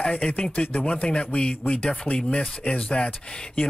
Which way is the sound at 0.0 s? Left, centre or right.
Left.